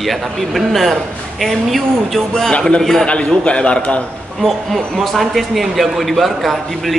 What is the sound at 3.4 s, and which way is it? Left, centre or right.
Speech, left.